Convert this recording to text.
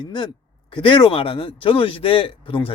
있는 그대로 말하는 전원시대 부동산.